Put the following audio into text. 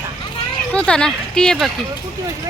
তোতা না, টিয়ে পাখি।